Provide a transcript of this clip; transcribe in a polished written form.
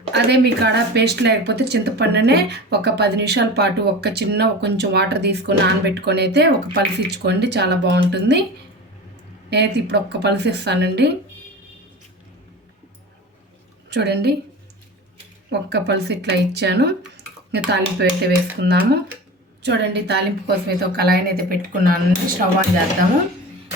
అదే మీ కాడ పేస్ట్ లేకపోతే చింతపండునే ఒక 10 నిమిషాల పాటు ఒక్క చిన్న కొంచెం వాటర్ తీసుకొని నానబెట్టుకొని అయితే ఒక పలుసు ఇచ్చుకోండి, చాలా బాగుంటుంది. నేనైతే ఇప్పుడు ఒక్క పలుసు ఇస్తానండి. చూడండి, ఒక్క పలుసు ఇట్లా ఇచ్చాను. ఇంకా తాలింపు అయితే వేసుకుందాము. చూడండి, తాలింపు కోసం అయితే ఒక లైన్ అయితే పెట్టుకున్నాను. స్టవ్ ఆన్ చేద్దాము.